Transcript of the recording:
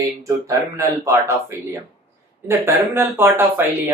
Into terminal part of ileum. In the terminal part of ileum,